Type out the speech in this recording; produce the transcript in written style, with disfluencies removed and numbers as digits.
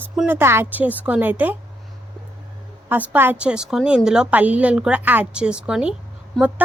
Spoon అయితే add చేసుకొని అయితే పసుపు యాడ్ చేసుకొని ఇందులో పల్లీలను కూడా యాడ్ చేసుకొని మొత్తం.